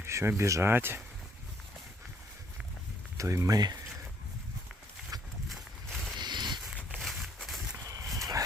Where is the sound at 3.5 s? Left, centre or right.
Right.